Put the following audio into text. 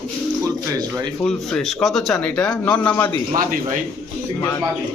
Full fresh ভাই। Full fresh. কত চান এটা? নর না মাদি? মাদি ভাই, সিঙ্গেল মাদি।